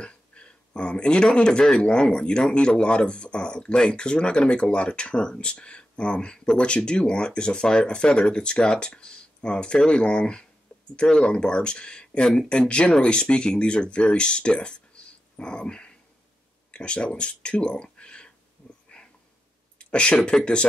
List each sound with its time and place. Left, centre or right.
0.0 s speech: left
18.6 s dog: left
19.9 s speech: centre